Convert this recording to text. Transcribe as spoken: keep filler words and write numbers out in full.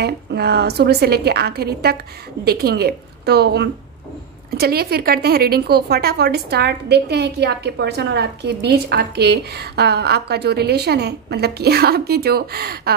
शुरू से लेके आखिरी तक देखेंगे। तो चलिए फिर करते हैं रीडिंग को फटाफट स्टार्ट। देखते हैं कि आपके पर्सन और आपके बीच आपके आ, आपका जो रिलेशन है, मतलब कि आपकी जो।